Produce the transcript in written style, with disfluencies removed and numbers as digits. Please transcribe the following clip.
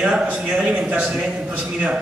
Posibilidad de alimentarse en proximidad.